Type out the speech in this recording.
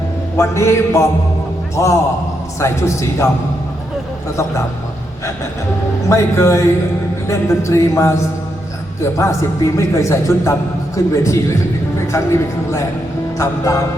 วันนี้บอกพ่อใส่ชุดสีดำ ก็ต้องดำ ไม่เคยเล่นดนตรีมา เกือบ50 ปี ไม่เคยใส่ชุดดำขึ้นเวทีเลยครั้งนี้เป็นครั้งแรกทำตาม